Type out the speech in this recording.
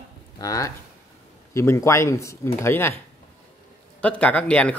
Đấy. Thì mình quay mình thấy này, tất cả các đèn.